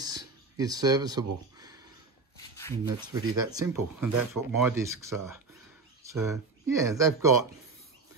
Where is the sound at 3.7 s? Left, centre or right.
Right.